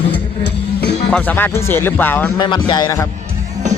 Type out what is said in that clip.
ความสามารถพิเศษหรือเปล่าไม่มั่นใจนะครับ